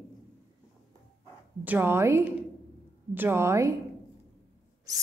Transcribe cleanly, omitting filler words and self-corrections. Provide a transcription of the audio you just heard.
Dry, dry.